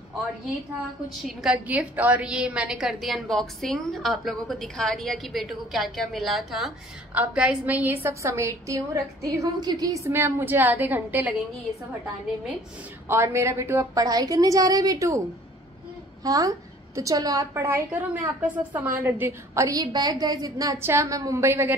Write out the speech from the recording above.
और ये था कुछ इनका गिफ्ट, और ये मैंने कर दिया अनबॉक्सिंग, आप लोगों को दिखा दिया कि बेटू को क्या क्या मिला था। अब गाइज मैं ये सब समेटती हूँ, रखती हूँ, क्योंकि इसमें अब मुझे आधे घंटे लगेंगे ये सब हटाने में। और मेरा बेटू अब पढ़ाई करने जा रहा है। बेटू हाँ, तो चलो आप पढ़ाई करो, मैं आपका सब सामान रख दी। और ये बैग गाइज इतना अच्छा, मैं मुंबई वगैरह।